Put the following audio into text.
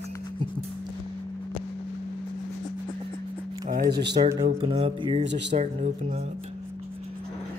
Eyes are starting to open up, ears are starting to open up.